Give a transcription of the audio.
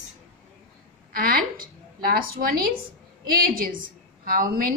And last one is ages. How many?